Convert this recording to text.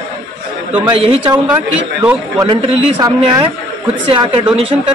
तो मैं यही चाहूँगा कि लोग वॉलंटरीली सामने आए, खुद से आकर डोनेशन करें।